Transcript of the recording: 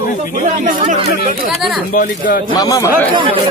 Symbolic గా.